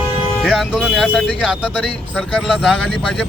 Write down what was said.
हे आंदोलन यासाठी की आता तरी सरकारला जाग आली पाहिजे.